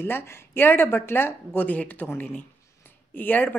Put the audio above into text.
ಇಲ್ಲ, 2 ಬಟ್ಲ ಗೋಧಿ ಹಿಟ್ಟು ತೊಗೊಂಡೀನಿ. ಈ 2.